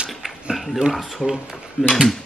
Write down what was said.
留哪出了？没。